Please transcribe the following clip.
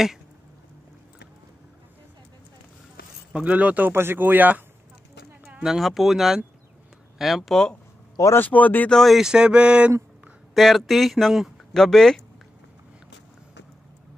Magluluto pa si Kuya ng hapunan. Ayan po. Oras po dito ay 7:30 ng gabi.